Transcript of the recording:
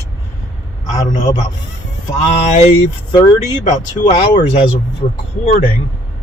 I don't know, about 5:30, about 2 hours as of recording.